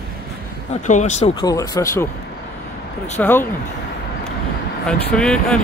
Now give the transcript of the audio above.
I still call it Thistle, but it's the Hilton. And for any